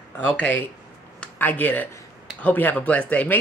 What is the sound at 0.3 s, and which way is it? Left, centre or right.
Speech, centre.